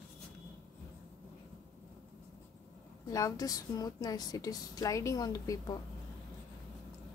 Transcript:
Love the smoothness, it is sliding on the paper.